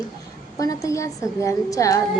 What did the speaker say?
पण आता या सगळ्यांच्या.